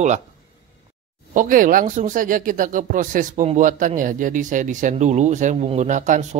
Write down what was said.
Lah. Oke, langsung saja kita ke proses pembuatannya. Jadi saya desain dulu, saya menggunakan.